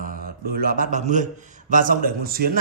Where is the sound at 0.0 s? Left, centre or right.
Right.